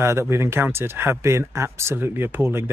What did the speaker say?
that we've encountered have been absolutely appalling.